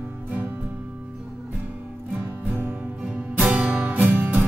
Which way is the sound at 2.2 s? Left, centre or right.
Right.